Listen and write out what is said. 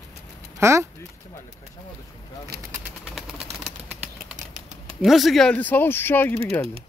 He? Büyük ihtimalle kaçamadı çünkü abi. Nasıl geldi? Savaş uçağı gibi geldi.